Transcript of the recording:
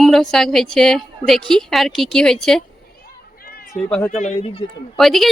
কুমড়ো শাক হয়েছে, দেখি আর কি কি হয়েছে। সেই পাশে চলো, এদিক দিয়ে চলো। ওইদিকে।